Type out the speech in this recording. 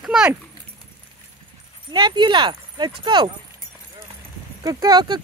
Come on. Nebula, let's go. Good girl, good.